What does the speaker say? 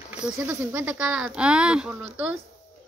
250 cada por los dos.